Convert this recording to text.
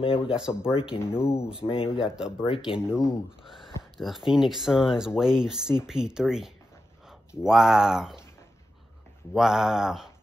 Man, we got some breaking news, man. We got the breaking news. The Phoenix Suns waive CP3. Wow. Wow.